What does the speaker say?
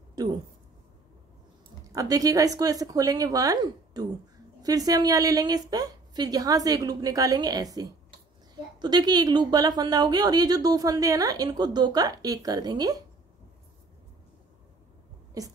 2। अब देखिएगा इसको ऐसे खोलेंगे 1 2, फिर से हम यहाँ ले लेंगे इस पे, फिर यहाँ से एक लूप निकालेंगे ऐसे। तो देखिए एक लूप वाला फंदा हो गया और ये जो दो फंदे हैं ना इनको दो का एक कर देंगे इस।